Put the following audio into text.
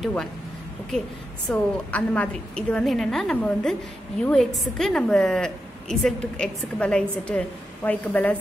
To 1. Okay, so அந்த மாதிரி இது வந்து என்னென்னா நம்ம வந்து யூஎக்ஸுக்கு நம்ம இசட்டு, எக்ஸுக்கு பதிலாக இசட்டு, ஒய்க்கு பதிலாக.